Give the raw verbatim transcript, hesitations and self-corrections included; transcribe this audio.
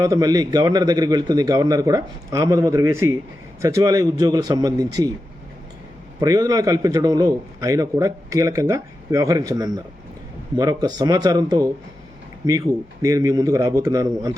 తర్వాత మళ్ళీ గవర్నర్ దగ్గరికి వెళ్తుంది. గవర్నర్ కూడా ఆమోద ముద్ర వేసి సచివాలయ ఉద్యోగులకు సంబంధించి ప్రయోజనాలు కల్పించడంలో ఆయన కూడా కీలకంగా వ్యవహరించనున్నారు. మరొక సమాచారంతో మీకు నేను మీ ముందుకు రాబోతున్నాను. అంత.